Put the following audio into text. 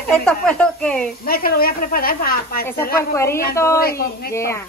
Esto fue lo que... No, es que lo voy a preparar para Ese fue el cuerito y yeah.